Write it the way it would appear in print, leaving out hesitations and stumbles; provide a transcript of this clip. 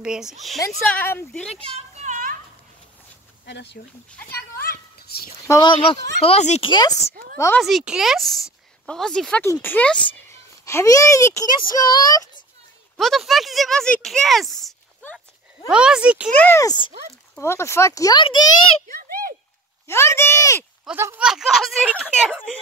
Bezig. Mensen, Dirk. En dat is Jordi. Maar wat was die Chris? Wat was die Chris? Wat was die fucking Chris? Hebben jullie die Chris gehoord? What the fuck was die Chris? Wat? Wat was die Chris? What the fuck? Jordi! Jordi! Jordi! What the fuck was die Chris?